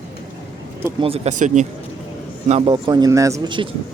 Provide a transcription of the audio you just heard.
Тут музика сьогодні на балконі не звучить.